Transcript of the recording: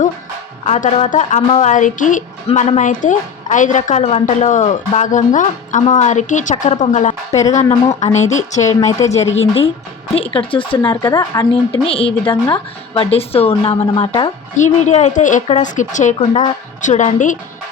ఆ తర్వాత అమ్మవారికి మనమైతే 5 రకాల వంటలో భాగంగా అమ్మవారికి చక్కెర పొంగల పెరుగన్నము అనేది చేయడం అయితే జరిగింది. ఇక్కడ చూస్తున్నారు కదా, అన్నింటినీ ఈ విధంగా వడ్డిస్తూ ఉన్నామన్నమాట. ఈ వీడియో అయితే ఎక్కడ స్కిప్ చేయకుండా చూడండి.